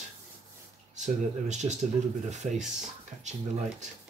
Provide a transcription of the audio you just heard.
so that there was just a little bit of face catching the light.